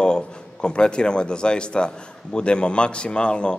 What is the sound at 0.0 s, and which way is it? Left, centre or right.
A man's voice, centre.